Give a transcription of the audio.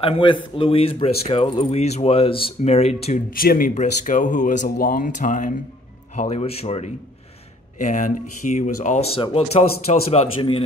I'm with Louise Briscoe. Louise was married to Jimmy Briscoe, who was a longtime Hollywood shorty. And he was also, well, tell us about Jimmy.